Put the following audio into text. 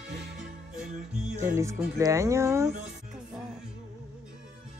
¡Feliz cumpleaños!